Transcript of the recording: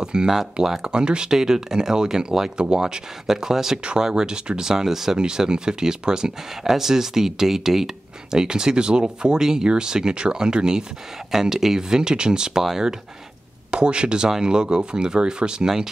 Of matte black, understated and elegant like the watch. That classic tri-register design of the 7750 is present, as is the day date. Now you can see there's a little 40-year signature underneath and a vintage-inspired Porsche design logo from the very first